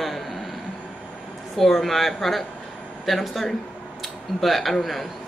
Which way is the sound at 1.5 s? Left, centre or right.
Centre.